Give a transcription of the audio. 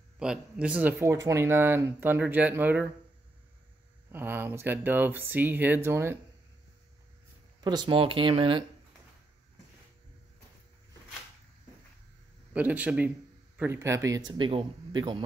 But this is a 429 Thunderjet motor. It's got Dove C heads on it. Put a small cam in it. But it should be pretty peppy. It's a big old